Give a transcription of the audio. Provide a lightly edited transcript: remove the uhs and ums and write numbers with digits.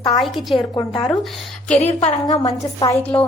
స్థాయికి చేరుకుంటారు. కెరీర్ పరంగా మంచి స్థాయిలో.